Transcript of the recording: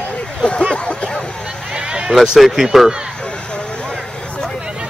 And I say keeper.